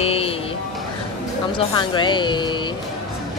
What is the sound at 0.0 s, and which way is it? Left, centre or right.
Vehicle, centre.